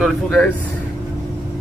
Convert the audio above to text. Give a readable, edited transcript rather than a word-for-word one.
The food, guys.